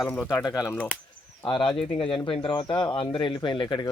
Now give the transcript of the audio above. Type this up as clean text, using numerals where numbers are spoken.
తాటకాలంలో ఆ రాజు అయితే ఇంకా చనిపోయిన తర్వాత అందరూ వెళ్ళిపోయినారు ఎక్కడికి.